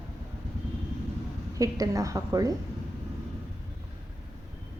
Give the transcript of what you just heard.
ಹಿಟ್ಟನ್ನು ಹಾಕ್ಕೊಳ್ಳಿ.